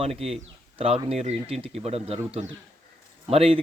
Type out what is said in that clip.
మనకి త్రాగునీరు ఇంటింటికి ఇవ్వడం జరుగుతుంది. మరి ఇది.